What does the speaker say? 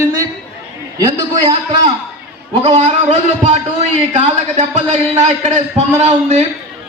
ఎందుకు యాత్ర ఒక వారం రోజుల పాటు ఈ కాళ్ళకి దెబ్బలు తగిలినా ఇక్కడే స్పందన ఉంది.